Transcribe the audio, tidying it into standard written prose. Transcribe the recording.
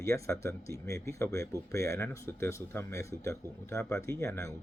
Ariyasaccanti me bhikkhave pubbe ananussutesu dhammesu cakkhuṃ udapādi ñāṇaṃ.